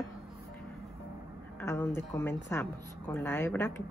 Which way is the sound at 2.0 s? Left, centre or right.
Centre.